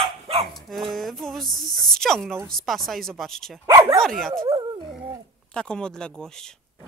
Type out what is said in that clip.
Ściągnął z pasa i zobaczcie. Wariat. Taką odległość.